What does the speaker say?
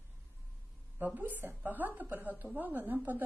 Бабуся багато приготувала нам подарунків.